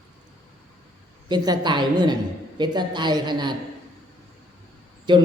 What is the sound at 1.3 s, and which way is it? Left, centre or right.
A man's voice, centre.